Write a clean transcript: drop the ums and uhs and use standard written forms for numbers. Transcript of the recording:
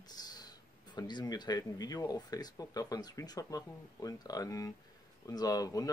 Von diesem geteilten Video auf Facebook davon einen Screenshot machen und an unser